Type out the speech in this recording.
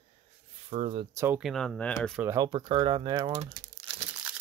For the token on that, or for the helper card on that one.